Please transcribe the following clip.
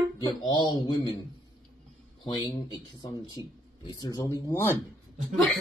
Give all women playing a kiss on the cheek. At least there's only one.